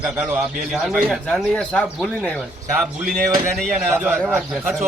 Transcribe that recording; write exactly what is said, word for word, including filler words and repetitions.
કાકા, હાલો આ બે લીટર જાનૈયા જાનૈયા સાહેબ ભૂલીને આવ્યા છે. સાપ ભૂલીને આવ્યા છે ને અહીંયા ને આ જો આ ખર્ચો.